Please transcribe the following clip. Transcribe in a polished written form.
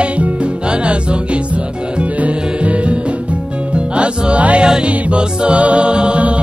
Nga nazongisaka te, azwa yo liboso.